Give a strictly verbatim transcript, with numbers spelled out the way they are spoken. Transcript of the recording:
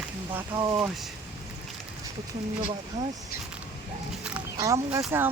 বাতাস, প্রচণ্ড বাতাস। আম গাছে আম।